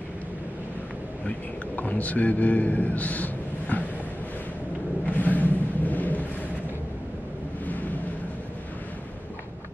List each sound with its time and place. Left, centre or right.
1.8 s a man's voice: left
5.0 s thunder: left
7.6 s vehicle: left